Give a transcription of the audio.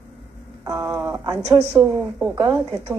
안철수 후보가 대통령.